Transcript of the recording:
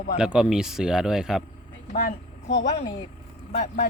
แล้วก็มีเสือด้วยครับ บ้านคอว่างนี่บ้าน